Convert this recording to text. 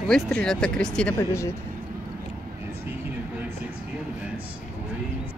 Выстрелят, а Кристина побежит. And speaking of grade 6 field events, grade